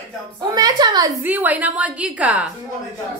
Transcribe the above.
Umeacha maziwa inamwagika.